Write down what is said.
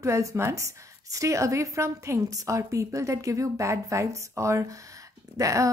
12 months. Stay away from things or people that give you bad vibes or